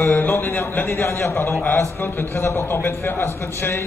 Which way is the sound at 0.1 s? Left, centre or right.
Left.